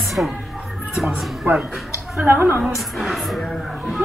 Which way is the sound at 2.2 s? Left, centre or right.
Right.